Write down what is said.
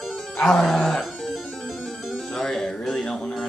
Ah! Sorry, I really don't want to run.